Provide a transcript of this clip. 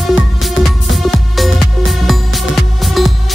(no speech)